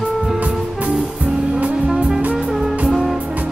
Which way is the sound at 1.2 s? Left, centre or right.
Right.